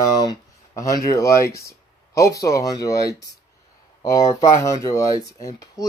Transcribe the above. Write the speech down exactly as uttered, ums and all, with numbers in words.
Um, a hundred likes. Hope so, a hundred likes. Or five hundred likes. And please.